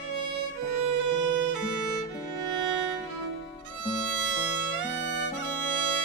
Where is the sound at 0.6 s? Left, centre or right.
Right.